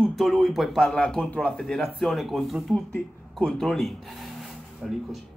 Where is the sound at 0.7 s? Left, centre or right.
Centre.